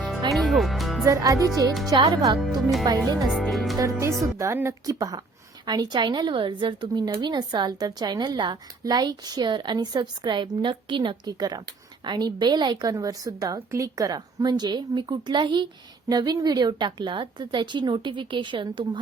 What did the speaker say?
आणि हो, जर आधीचे चार भाग तुम्ही पाहिले नसतील तर ते सुद्धा नक्की पहा. आणि चॅनलवर जर तुम्ही नवीन असाल तर चॅनलला लाईक, शेअर आणि सबस्क्राईब नक्की नक्की करा आणि बेल आयकॉनवर सुद्धा क्लिक करा, म्हणजे मी कुठलाही नवीन व्हिडिओ टाकला तर त्याची नोटिफिकेशन तुम्हाला.